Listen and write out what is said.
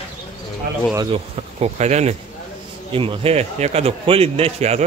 ગોળા જો ખોખા છે ને એમાં હે એકાદો ખોલી જ નાખ્યું આ તો.